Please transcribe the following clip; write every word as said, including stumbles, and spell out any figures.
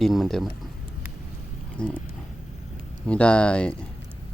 ดินเหมือนเดิมครับ นี่ นี่ได้